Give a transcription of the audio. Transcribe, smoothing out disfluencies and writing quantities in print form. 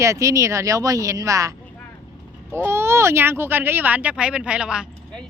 สียที่นี่เถอะเลี้ยวบ่เห็นว่ะ โอ้ยางคู่กันกับอีหวานจักไผเป็นไผละวะ